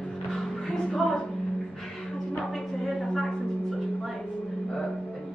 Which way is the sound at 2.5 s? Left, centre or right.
Centre.